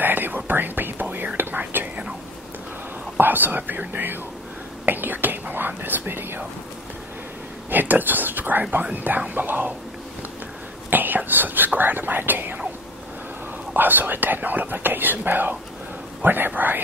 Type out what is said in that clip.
That it will bring people here to my channel. Also, if you're new and you came along this video, hit the subscribe button down below and subscribe to my channel. Also, hit that notification bell whenever I